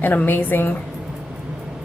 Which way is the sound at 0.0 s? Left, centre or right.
Left.